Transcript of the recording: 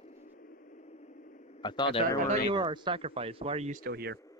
I thought everyone I thought you were our sacrifice. Why are you still here?